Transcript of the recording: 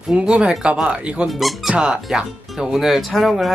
궁금할까봐 이건 녹차야. 오늘 촬영을